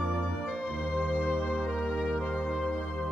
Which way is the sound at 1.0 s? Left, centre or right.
Right.